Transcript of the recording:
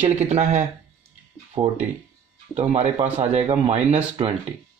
कितना है 40, तो हमारे पास आ जाएगा -20।